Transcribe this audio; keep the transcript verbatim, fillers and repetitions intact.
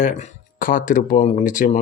காத்திருப்போம் நிச்சயமாக.